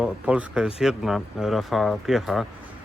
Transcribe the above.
Polska jest jedna Rafała Piecha.